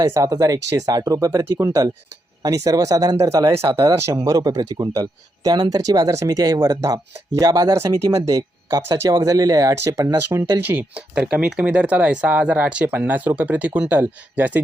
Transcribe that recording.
आहे 7160 रुपये प्रति क्विंटल आणि सर्वसाधारण दर चालू आहे 7100 रुपये प्रति क्विंटल. त्यानंतरची बाजार समिती आहे वर्धा. या बाजार समितीमध्ये कापसाची आवक झालेली आहे 850 क्विंटलची. तर कमीत कमी दर चालू आहे 6850 रुपये प्रति क्विंटल. जास्तीत